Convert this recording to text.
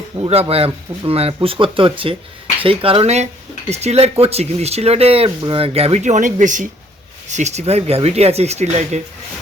পুরো মানে পুশ করতে হচ্ছে, সেই কারণে স্ট্রিট লাইট করছি। কিন্তু স্ট্রিট লাইটে গ্র্যাভিটি অনেক বেশি, 65 গ্র্যাভিটি আছে স্ট্রিট লাইটের।